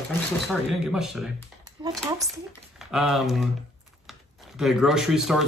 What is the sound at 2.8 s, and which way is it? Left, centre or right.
Speech, centre.